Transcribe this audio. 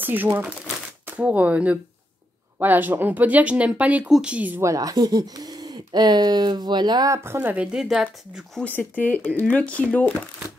Ci-joint pour ne... Voilà, on peut dire que je n'aime pas les cookies, voilà. Voilà, après on avait des dattes. Du coup, c'était le kilo.